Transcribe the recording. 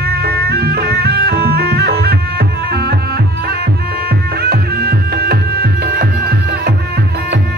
(no speech)